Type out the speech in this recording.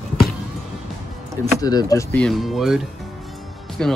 Instead of just being wood, it's gonna